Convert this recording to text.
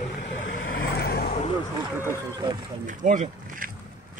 Može.